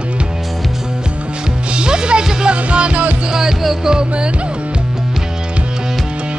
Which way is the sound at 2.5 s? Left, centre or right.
Right.